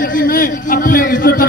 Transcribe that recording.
में अपने इज्जत।